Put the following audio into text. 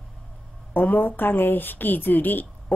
面影引きずり。